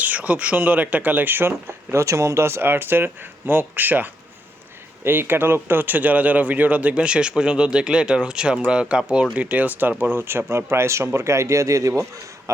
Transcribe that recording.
খুব সুন্দর একটা কালেকশন, এটা হচ্ছে মমতাজ আর্টসের মোক্ষা। এই ক্যাটালগটা হচ্ছে যারা যারা ভিডিওটা দেখবেন শেষ পর্যন্ত দেখলে এটার হচ্ছে আমরা কাপড় ডিটেলস, তারপর হচ্ছে আপনার প্রাইস সম্পর্কে আইডিয়া দিয়ে দিব।